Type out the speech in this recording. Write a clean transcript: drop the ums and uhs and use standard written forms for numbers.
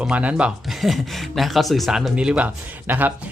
ประมาณนั้นเปล่า นะเขาสื่อสารแบบนี้หรือเปล่านะครับ